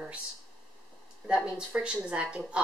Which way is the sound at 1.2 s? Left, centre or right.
Centre.